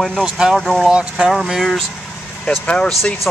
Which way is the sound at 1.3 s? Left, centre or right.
Centre.